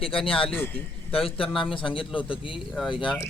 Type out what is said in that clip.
ठिकाणी आली होती, त्यावेळेस त्यांना आम्ही सांगितलं होतं की ह्या.